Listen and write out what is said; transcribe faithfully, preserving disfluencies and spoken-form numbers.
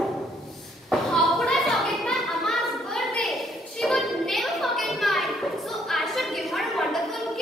How could I forget my Amma's birthday? She would never forget mine. So I should give her a wonderful